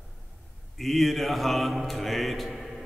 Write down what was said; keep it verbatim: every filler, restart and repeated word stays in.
Ehe der Hahn kräht.